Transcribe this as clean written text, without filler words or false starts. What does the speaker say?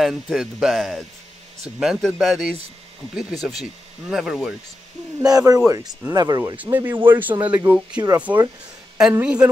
Segmented bed. Segmented bed is complete piece of shit. Never works. Never works. Never works. Maybe it works on Elegoo Cura 4, and even